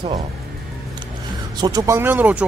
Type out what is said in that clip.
서쪽 방면으로 좀.